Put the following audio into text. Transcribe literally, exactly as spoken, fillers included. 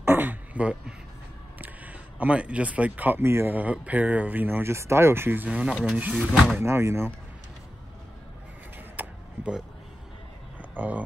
But I might just like cop me a pair of, you know, just style shoes, you know, not running shoes, not right now, you know. But uh,